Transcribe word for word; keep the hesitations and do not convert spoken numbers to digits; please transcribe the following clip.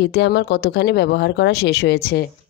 এতে আমার কতখানি ব্যবহার করা শেষ হয়েছে।